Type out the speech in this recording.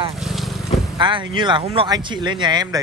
À, hình như là hôm nọ anh chị lên nhà em đấy.